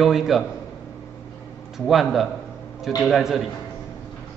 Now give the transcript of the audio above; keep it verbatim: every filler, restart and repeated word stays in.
丢一个图案的，就丢在这里。